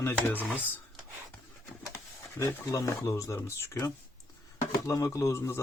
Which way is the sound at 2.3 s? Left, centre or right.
Left.